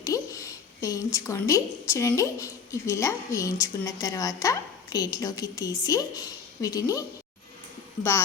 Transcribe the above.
వేయించుకోండి. చూడండి, ఇవి ఇలా వేయించుకున్న తర్వాత ప్లేట్లోకి తీసి వీటిని బాగా.